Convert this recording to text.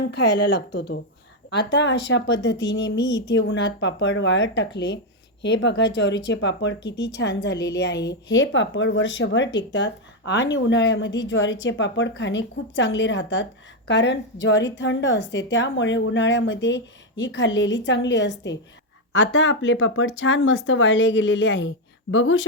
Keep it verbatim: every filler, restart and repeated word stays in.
खायला लागतो तो. आता अशा पद्धतीने मी इथे उन्हात पापड वाळत टाकले. हे बघा, ज्वारीचे पापड किती छान झालेले आहे. हे पापड वर्षभर टिकतात आणि उन्हाळ्यामध्ये ज्वारीचे पापड खाणे खूप चांगले राहतात, कारण ज्वारी थंड असते, त्यामुळे उन्हाळ्यामध्ये ही खाल्लेली चांगली असते. आता आपले पापड छान मस्त वाळले गेलेले आहे. बघू.